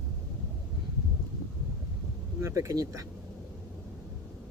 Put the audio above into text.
Una pequeñita.